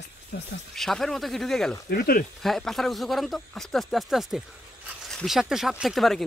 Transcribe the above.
সাপের মতো কি ঢুকে গেল এর ভিতরে? হ্যাঁ, পাথারে উঁচু করেন তো, আস্তে আস্তে আস্তে আস্তে। বিষাক্ত সাপ থাকতে পারে কিন্তু।